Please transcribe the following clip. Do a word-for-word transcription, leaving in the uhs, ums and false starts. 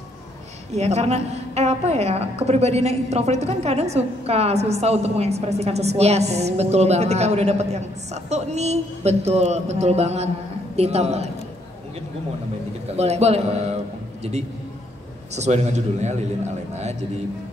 Iya, karena eh apa ya, kepribadian yang introvert itu kan kadang suka susah untuk mengekspresikan sesuatu. Yes, betul banget. Jadi ketika udah dapet yang satu nih, Betul, betul banget. Ditambah lagi. Mungkin gue mau nambahin dikit kali Boleh. Ya. Boleh. Eh, jadi sesuai dengan judulnya Lilin Alena, jadi.